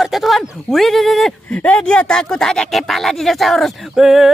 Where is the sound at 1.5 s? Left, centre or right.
Centre.